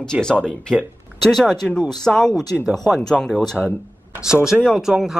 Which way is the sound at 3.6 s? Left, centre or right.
Left.